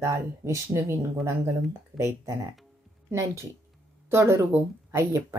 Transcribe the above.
விஷ்ணுவின் குணங்களும் கிடைத்தன. நன்றி. தொடருவோம் ஐயப்பன்.